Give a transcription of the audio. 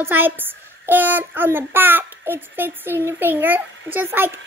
Types, and on the back, it fits in your finger, just like